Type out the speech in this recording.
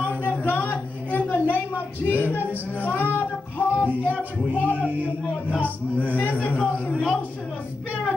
On them, God, in the name of Jesus. Father, cause every part of them, Lord God, physical, emotional, spiritual.